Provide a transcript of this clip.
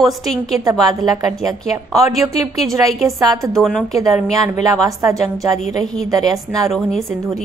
Posting के तबादला कर दिया गया। ऑडियो क्लिप की इजराई के साथ दोनों के दरमियान बिलावास्ता जंग जारी रही। दरअसना रोहिणी सिंधुरी।